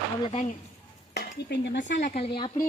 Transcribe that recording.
அவ்வளோதாங்க. இப்போ இந்த மசாலா கலவையை அப்படியே.